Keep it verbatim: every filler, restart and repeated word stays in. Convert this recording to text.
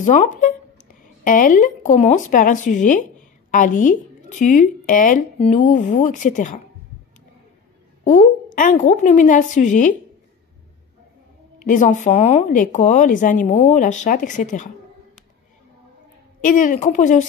Exemple, elle commence par un sujet, Ali, tu, elle, nous, vous, et cetera. Ou un groupe nominal sujet, les enfants, l'école, les animaux, la chatte, et cetera. Et composé aussi.